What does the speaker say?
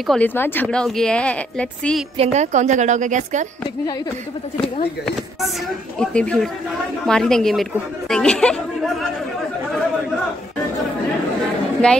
College में झगड़ा हो गया है। Let's see Priyanka कौन झगड़ा होगा, गैस कर। देखने जा रही हूँ तभी तो पता चलेगा। इतनी भीड़ मार ही देंगे मेरे को। देंगे। गाइस।